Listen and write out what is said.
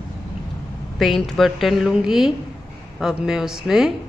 Paint बर्तन लूँगी। अब मैं उसमें।